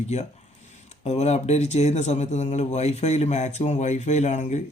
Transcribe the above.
അതുപോലെ അപ്ഡേറ്റ് ചെയ്യുന്ന സമയത്ത് നിങ്ങൾ വൈഫൈയിൽ മാക്സിമം വൈഫൈയിലാണെങ്കിൽ.